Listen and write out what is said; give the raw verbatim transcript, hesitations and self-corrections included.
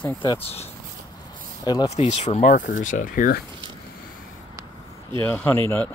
Think that's, I left these for markers out here. Yeah, honey nut.